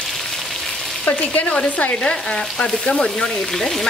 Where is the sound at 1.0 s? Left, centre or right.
Left.